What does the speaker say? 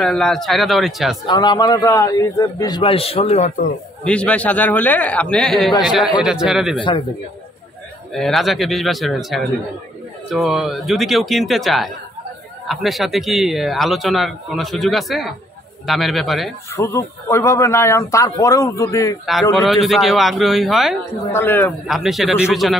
ছাইরা দেওয়ার ইচ্ছা আছে? কারণ আমার এটা এই যে 20-22 হলে হয়তো। 20-22 হাজার হলে আপনি এটা ছেড়ে দিবেন? ছেড়ে দেবেন। রাজাকে 20-22 হাজার ছেড়ে দিবেন। তো যদি কেউ কিনতে চায়, আপনার সাথে কি আলোচনার কোনো সুযোগ আছে দামের ব্যাপারে? সুযোগ ওইভাবে নাই, এখন তারপরেও যদি তারপরেও যদি কেউ আগ্রহী হয় তাহলে আপনি সেটা বিবেচনা।